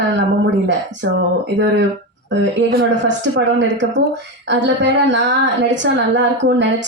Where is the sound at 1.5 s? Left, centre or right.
Right.